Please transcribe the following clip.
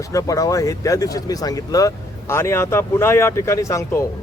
प्रश्न पडावा हे त्या दिवशीच मी सांगितलं आणि आता पुन्हा या ठिकाणी सांगतो.